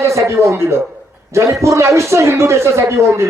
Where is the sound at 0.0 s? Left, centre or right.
Right.